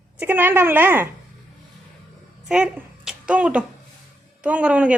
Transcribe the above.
Chicken வேண்டாம்ல? சரி தூங்கட்டும். தூங்குறவனுக்கு.